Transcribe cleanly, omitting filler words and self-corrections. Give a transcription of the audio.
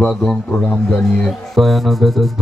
অভিবাদন প্রণাম জানিয়ে। দয়ান।